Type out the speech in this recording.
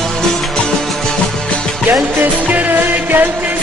Gel tezkere, gel.